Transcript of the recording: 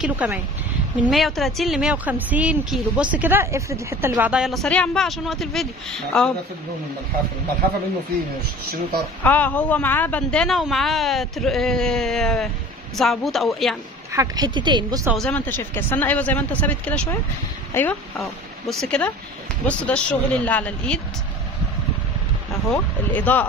كيلو كمان، من 130 ل 150 كيلو. بص كده، افرد الحتة اللي بعدها، يلا سريعا بقى عشان وقت الفيديو. اهو. ده في اللون الملحفه منه فيه، مش تشتري طرح. هو معاه بندانه ومعاه زعبوط أو يعني حتتين. بص اهو زي ما انت شايف كده، استنى، أيوه زي ما انت ثابت كده شوية، أيوه اهو. بص كده، بص ده الشغل اللي على الايد اهو، الإضاءة.